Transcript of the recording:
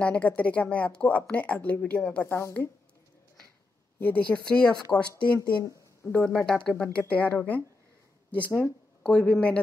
बनाने का तरीका मैं आपको अपने अगले वीडियो में बताऊंगी। ये देखिए, free of cost 3-3 doormat आपके बन के तैयार हो गए, जिसमें कोई भी मेहनत।